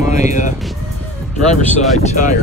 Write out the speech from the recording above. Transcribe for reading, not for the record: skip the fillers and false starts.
My driver's side tire.